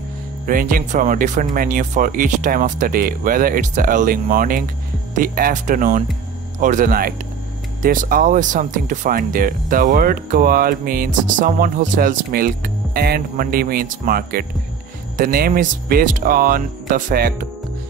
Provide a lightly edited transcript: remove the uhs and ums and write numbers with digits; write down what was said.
Ranging from a different menu for each time of the day, whether it's the early morning, the afternoon, or the night. There's always something to find there. The word Gawal means someone who sells milk and Mandi means market. The name is based on the fact